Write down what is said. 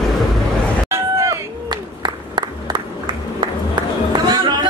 Come on.